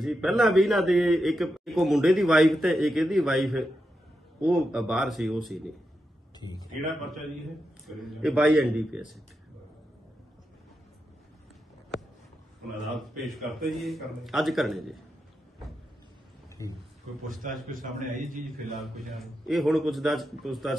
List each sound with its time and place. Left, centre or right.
0.0 s a man's voice: centre
7.8 s a man's voice: centre
12.9 s a man's voice: centre
16.6 s a man's voice: centre
17.3 s a man's voice: right
18.8 s a man's voice: centre